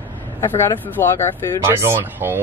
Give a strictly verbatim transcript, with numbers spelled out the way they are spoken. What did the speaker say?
I forgot to vlog our food. Am I going home?